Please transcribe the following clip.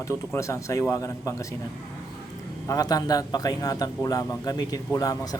Matutuklasan sa hiwaga ng Pangasinan. Pakatanda at pakaingatan po lamang, gamitin po lamang sa